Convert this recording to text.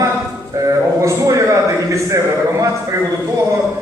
Обласної ради і місцевих громад з приводу того,